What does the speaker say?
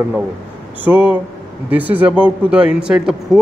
Turnover. So this is about to the inside the four.